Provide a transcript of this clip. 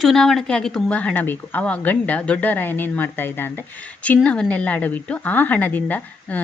ಚುನಾವಣೆಗಾಗಿ ತುಂಬ ಹಣ ಬೇಕು. ಅವ ಗಂಡ ದೊಡ್ಡರಾಯನೇನು ಮಾಡ್ತಾ ಇದ್ದ ಅಂದರೆ ಚಿನ್ನವನ್ನೆಲ್ಲ ಅಡವಿಟ್ಟು ಆ ಹಣದಿಂದ.